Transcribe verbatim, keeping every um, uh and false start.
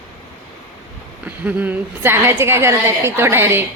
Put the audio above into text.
सांगायची काय गरज आहे, पितो डायरेक्ट.